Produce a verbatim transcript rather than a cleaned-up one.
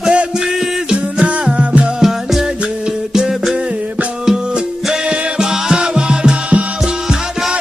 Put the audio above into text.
Egwu izu na-abụ anyị ji etebe ịgba o.